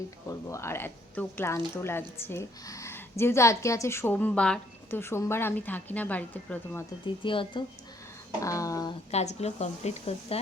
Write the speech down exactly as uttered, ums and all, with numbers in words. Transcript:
করব। আর এত ক্লান্ত লাগছে, যেহেতু আজকে আছে সোমবার, তো সোমবার আমি থাকি না বাড়িতে প্রথমত, দ্বিতীয়ত কাজগুলো কমপ্লিট করতে হয়।